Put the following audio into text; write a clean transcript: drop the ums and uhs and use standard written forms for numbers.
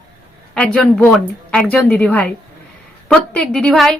একজন বোন, একজন দিদিভাই। প্রত্যেক দিদিভাই।